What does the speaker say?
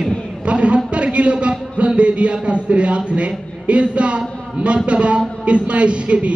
75 kilo का वजन दे दिया था श्रेयांश ने इस मर्तबा इस मैच के बीच।